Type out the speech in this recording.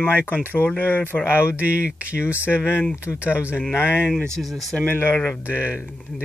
My controller for Audi Q7 2009, which is a similar of the